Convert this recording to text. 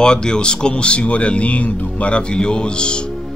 Ó Deus, como o Senhor é lindo, maravilhoso.